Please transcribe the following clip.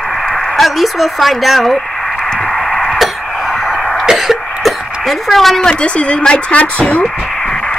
At least we'll find out. And for wondering what this is, is my tattoo.